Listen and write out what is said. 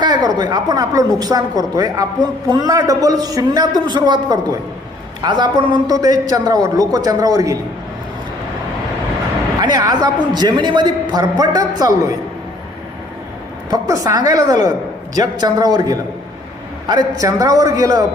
काय करतोय आपण? आपलं नुकसान करतोय. आपण पुन्हा डबल शून्यातून सुरुवात करतोय. आज आपण म्हणतो ते चंद्रावर, लोक चंद्रावर गेली आणि आज आपण जमिनीमध्ये फरफटत चाललोय. फक्त सांगायला झालं, जग चंद्रावर गेलं. अरे, चंद्रावर गेलं.